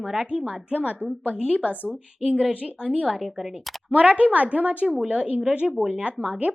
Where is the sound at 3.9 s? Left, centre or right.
Right.